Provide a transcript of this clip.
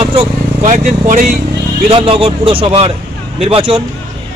মাত্র কয়েকদিন পরেই বিধাননগর পুরসভার নির্বাচন।